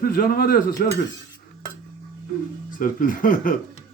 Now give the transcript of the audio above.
Canıma değsin Serpil. Serpil.